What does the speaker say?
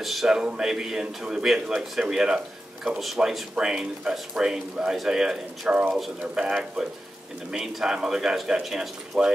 Settle maybe into it. We had, like I said, we had a couple slight sprain Isaiah and Charles and their back, but in the meantime, other guys got a chance to play.